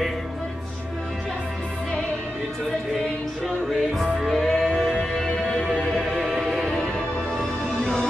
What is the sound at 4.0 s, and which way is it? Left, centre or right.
Music, centre.